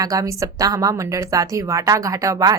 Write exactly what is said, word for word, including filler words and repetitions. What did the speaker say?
આગામી સપ્તાહમાં મંડળ સાથે વાટાઘાટા બાદ.